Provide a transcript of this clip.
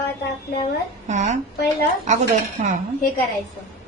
आता आपल्यावर पहिलं अगोदर हा हे करायचं.